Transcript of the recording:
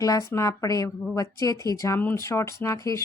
ગ્લાસમાં આપણે વચ્ચેથી જામુન શોટ્સ નાખીશું.